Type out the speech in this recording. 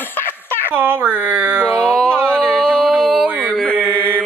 For real. What is you doing, baby?